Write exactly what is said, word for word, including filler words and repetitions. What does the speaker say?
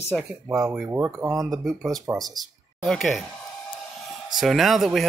Second while we work on the boot post processor. Okay, so now that we have